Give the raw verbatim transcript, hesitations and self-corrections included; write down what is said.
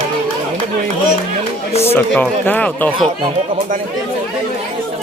สกอร์เก้าต่อหกนะ หกครับผมตอนนี้